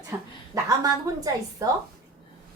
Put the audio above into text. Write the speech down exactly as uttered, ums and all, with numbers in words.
자, 나만 혼자 있어.